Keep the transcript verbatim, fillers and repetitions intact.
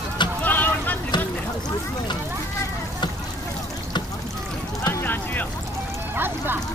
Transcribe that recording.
マジか。